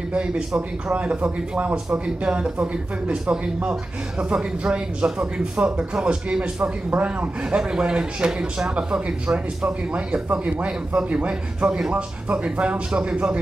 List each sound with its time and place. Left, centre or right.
0.1 s a man's voice: right
1.9 s speech: centre